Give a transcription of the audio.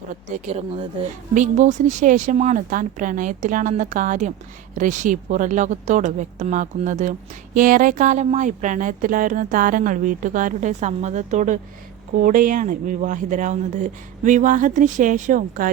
പുറത്തേക്കിറങ്ങുന്നത്. Big ബോസിന് ശേഷമാണ് താൻ പ്രണയത്തിലാണെന്ന കാര്യം ഋഷി പുറംലോകത്തോട് വ്യക്തമാക്കുന്നത്. ഏറെക്കാലമായി പ്രണയത്തിലായിരുന്ന താരങ്ങൾ വീട്ടുകാരുടെ സമ്മതത്തോട് കൂടെയാണ് വിവാഹിതരാവുന്നത്. വിവാഹത്തിന് ശേഷവും.